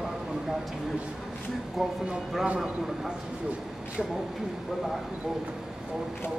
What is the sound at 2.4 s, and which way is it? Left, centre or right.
Speech, right.